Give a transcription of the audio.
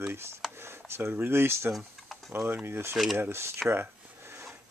Released. So to release them, well, let me just show you how to trap.